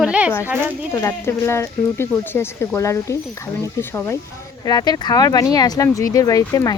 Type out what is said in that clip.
মাত্র আসলাম। তো রাত্রেবেলা রুটি করছি আজকে, গোলা রুটি খাবে নাকি সবাই। রাতের খাবার বানিয়ে আসলাম জুইদের বাড়িতে।